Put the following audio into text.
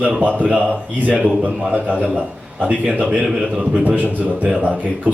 ಪಾತ್ರ ಈಸಿಯಾಗಿ ಹೋಗಿ ಬಂದು ಮಾಡೋಕ್ಕಾಗಲ್ಲ. ಅದಕ್ಕೆ ಅಂತ ಬೇರೆ ಬೇರೆ ಥರದ ಪ್ರಿಪ್ರೇಷನ್ಸ್ ಇರುತ್ತೆ. ಅದು.